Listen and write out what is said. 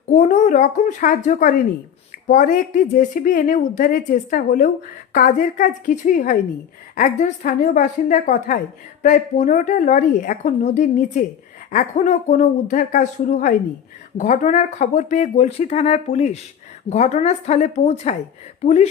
কোনো রকম সাহায্য করেনি। পরে একটি জেসিবি এনে উদ্ধারের চেষ্টা হলেও কাজের কাজ কিছুই হয়নি। একজন স্থানীয় বাসিন্দার কথায়, প্রায় 15টা লরি এখন নদীর নিচে, এখনও কোনো উদ্ধার কাজ শুরু হয়নি। ঘটনার খবর পেয়ে গলসি থানার পুলিশ ঘটনাস্থলে পৌঁছায়। পুলিশ।